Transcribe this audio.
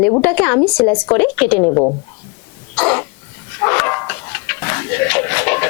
লেবুটাকে আমি স্লাইস করে কেটে নেব।